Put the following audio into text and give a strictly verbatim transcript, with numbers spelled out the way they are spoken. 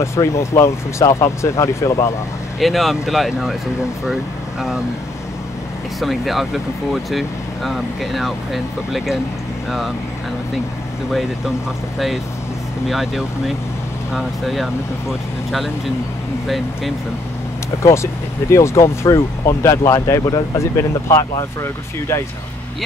A three-month loan from Southampton, how do you feel about that? Yeah, no, I'm delighted now it's all gone through. Um, it's something that I was looking forward to, um, getting out, playing football again, um, and I think the way that Doncaster plays is going to be ideal for me. Uh, so yeah, I'm looking forward to the challenge and, and playing games for them. Of course, it, it, the deal's gone through on deadline day, but has it been in the pipeline for a good few days now?